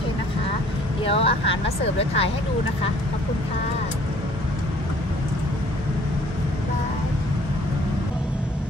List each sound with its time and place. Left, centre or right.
1.0 s speech: left